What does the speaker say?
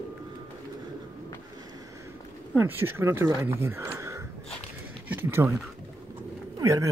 And it's just coming on to rain again. Just in time. We had a bit